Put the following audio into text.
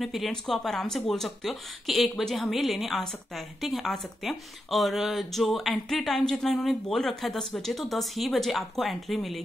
Parents को आप आराम से बोल सकते हो कि 1 बजे हमें लेने आ सकता है, ठीक है, आ सकते हैं। और जो एंट्री टाइम जितना इन्होंने बोल रखा है 10 बजे, तो 10 ही बजे आपको एंट्री मिलेगी।